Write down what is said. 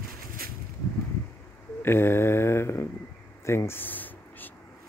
Things.